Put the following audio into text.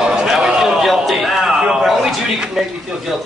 Now we feel guilty. Only Judy can make me feel guilty.